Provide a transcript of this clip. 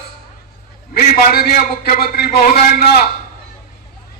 मी माननीय मुख्यमंत्री महोदयांना.